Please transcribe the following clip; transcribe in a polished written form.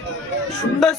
সুন্দর।